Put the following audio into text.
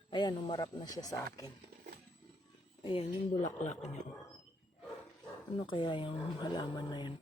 Ayan, humarap na siya sa akin. Ayan, yung bulaklak niya. Ano kaya yung halaman na yan?